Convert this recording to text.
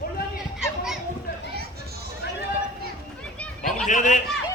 마무리 돼야 돼.